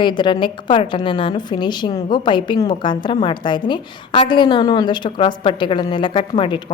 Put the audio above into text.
ಇದರ ನೆಕ್ ಪಾರ್ಟನ್ನು ನಾನು ಫಿನಿಶಿಂಗು ಪೈಪಿಂಗ್ ಮುಖಾಂತರ ಮಾಡ್ತಾಯಿದ್ದೀನಿ. ಆಗಲೇ ನಾನು ಒಂದಷ್ಟು ಕ್ರಾಸ್ ಪಟ್ಟಿಗಳನ್ನೆಲ್ಲ ಕಟ್ ಮಾಡಿ.